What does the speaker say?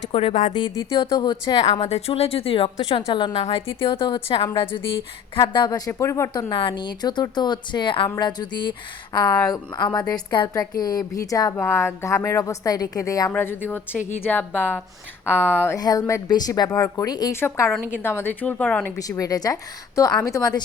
করে বাঁধি, দ্বিতীয়ত হচ্ছে আমাদের চুলে যদি রক্ত সঞ্চালন না হয়, তৃতীয়ত হচ্ছে আমরা যদি খাদ্যাভ্যাসে পরিবর্তন না আনি, চতুর্থ হচ্ছে আমরা যদি আমাদের স্ক্যাল্পটাকে ভিজা বা ঘামের অবস্থায় রেখে দেই, আমরা যদি হচ্ছে হিজাব বা হেলমেট বেশি ব্যবহার করি, এইসব কারণে কিন্তু আমাদের চুল পড়া অনেক বেশি বেড়ে যায়। তো আমি তোমাদের